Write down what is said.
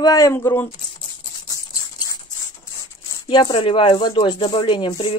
Проливаем грунт. Я проливаю водой с добавлением.